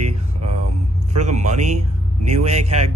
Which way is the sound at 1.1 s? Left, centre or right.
Right.